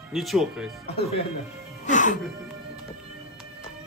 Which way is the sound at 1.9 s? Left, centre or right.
Left.